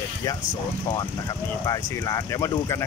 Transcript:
ยโสธรนะครับนี่ป้ายชื่อร้านเดี๋ยวมาดูกันนะ